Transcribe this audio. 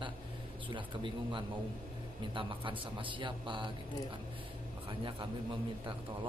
Sudah kebingungan mau minta makan sama siapa gitu kan. Makanya kami meminta tolong.